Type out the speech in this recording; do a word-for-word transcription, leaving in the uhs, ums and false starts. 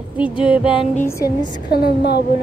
Videoyu beğendiyseniz kanalıma abone